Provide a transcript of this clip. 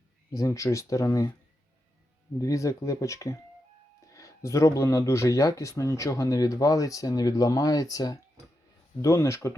З іншої сторони дві заклепочки. Зроблено дуже якісно, нічого не відвалиться, не відламається. Донышко.